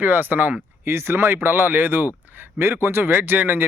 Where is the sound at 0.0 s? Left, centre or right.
Right.